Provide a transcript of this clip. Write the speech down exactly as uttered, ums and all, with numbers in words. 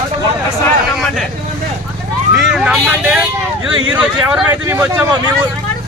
ఒక్కసారి నమ్మండి, మీరు నమ్మండి. ఇదో ఈ రోజు ఎవరిమైతే మేము వచ్చామో మేము.